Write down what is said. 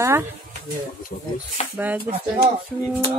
Bagus, bagus.